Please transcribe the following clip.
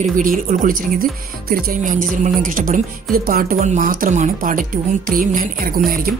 ഒരു വീഡിയോയിൽ ഉൾക്കൊള്ളിച്ചിരിക്കുന്നത്. തീർച്ചയായും ഈ 5 സിനിമകൾ നിങ്ങൾക്ക് ഇഷ്ടപ്പെടും. ഇത് പാർട്ട് 1 മാത്രമാണ്. പാർട്ട് 2ഉം 3ഉം ഞാൻ ഇറക്കുന്നതായിരിക്കും.